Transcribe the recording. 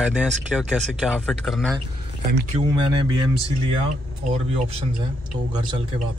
फ़ायदे हैं इसके और कैसे क्या फिट करना है एंड क्यों मैंने BMC लिया, और भी ऑप्शंस हैं, तो घर चल के बात।